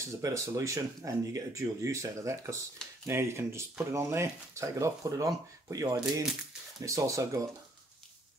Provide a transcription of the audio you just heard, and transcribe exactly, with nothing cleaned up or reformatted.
This is a better solution, and you get a dual use out of that, 'cause now you can just put it on there, take it off, put it on, put your I D in, and it's also got